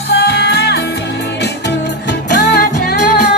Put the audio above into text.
Diriku pada.